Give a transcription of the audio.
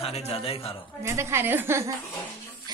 खा रहे, ज्यादा ही खा रहा हूँ। ज्यादा खा रहे हो।